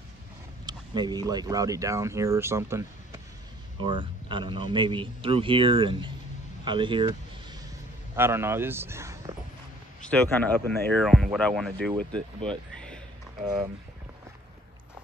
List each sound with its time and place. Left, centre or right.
0.7 s speech: centre
8.2 s speech: centre
10.0 s speech: centre
12.4 s music: centre